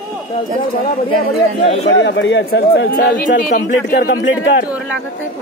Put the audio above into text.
चल, बढ़िया बढ़िया, चल चल चल चल, कंप्लीट कर, कंप्लीट कर. जोर लागत आहे.